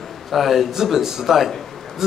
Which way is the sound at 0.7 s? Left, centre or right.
Centre.